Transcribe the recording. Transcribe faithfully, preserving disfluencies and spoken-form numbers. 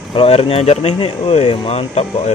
Kalau airnya jernih nih, wih mantap kok.